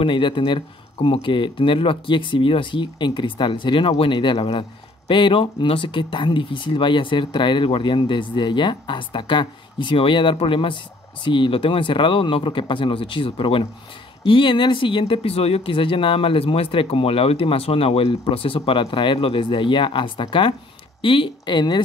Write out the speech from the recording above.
Buena idea tener como que tenerlo aquí exhibido así en cristal. Sería una buena idea, la verdad. Pero no sé qué tan difícil vaya a ser traer el guardián desde allá hasta acá. Y si me vaya a dar problemas si lo tengo encerrado, no creo que pasen los hechizos, pero bueno. Y en el siguiente episodio quizás ya nada más les muestre como la última zona o el proceso para traerlo desde allá hasta acá. Y en el